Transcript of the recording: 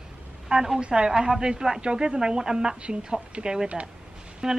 And also, I have those black joggers and I want a matching top to go with it. I'm going to